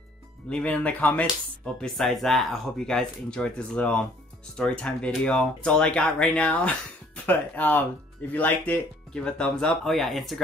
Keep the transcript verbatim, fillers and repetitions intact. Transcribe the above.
Leave it in the comments. But besides that, I hope you guys enjoyed this little story time video. It's all I got right now. But um, if you liked it, give a thumbs up. Oh yeah, Instagram.